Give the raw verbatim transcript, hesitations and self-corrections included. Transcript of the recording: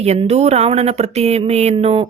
ಎಂದೂ ರಾವಣನ ಪ್ರತಿಮೆಯನ್ನು.